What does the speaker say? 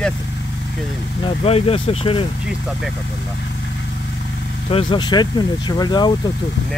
10 širini. Na 2,10 širine. Čista bekaton, da. To je za šetnju, neće valjda auto tu. Ne.